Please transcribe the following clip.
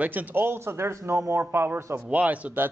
x, and also there's no more powers of y, so that's